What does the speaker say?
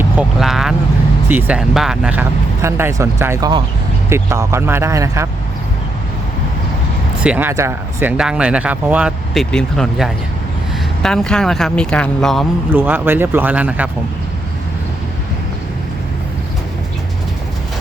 6,400,000 บาทนะครับ ท่านใดสนใจก็ติดต่อกันมาได้นะครับ เสียงอาจจะเสียงดังหน่อยนะครับ เพราะว่าติดริมถนนใหญ่ ด้านข้างนะครับ มีการล้อมรั้วไว้เรียบร้อยแล้วนะครับผม